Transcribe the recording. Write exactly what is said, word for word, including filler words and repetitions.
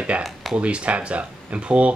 Like that. Pull these tabs out and pull.